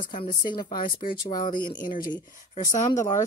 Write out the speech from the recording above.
Come to signify spirituality and energy. For some, the large